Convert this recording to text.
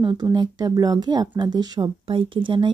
নতুন একটা ব্লগে আপনাদের সবাইকে জানাই।